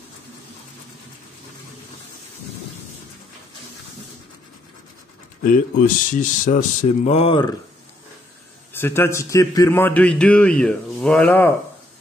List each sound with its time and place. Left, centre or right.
5.4 s speech: left
8.7 s a man's voice: centre